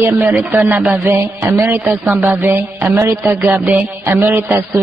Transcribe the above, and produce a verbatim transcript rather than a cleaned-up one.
Amrita Nabhave, Amrita Sambhave, Amrita Garbhe, Amrita.